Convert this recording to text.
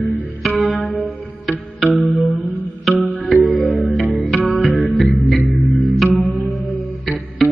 (no speech)